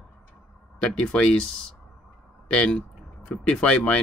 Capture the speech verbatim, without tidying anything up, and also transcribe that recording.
thirty-five is ten, fifty-five minus.